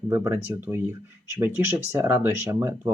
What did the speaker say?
вибранців Твоїх, щоб я тішився радощами Твого.